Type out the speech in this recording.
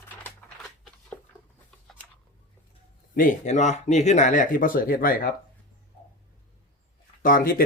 นี่เห็นว่านี่คือหน้าแรกที่ประเสริฐเฮ็ดไว้ครับ ตอนที่เป็น